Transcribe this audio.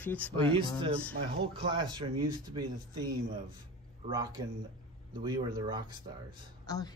We used to, my whole classroom used to be the theme of rockin', we were the rock stars.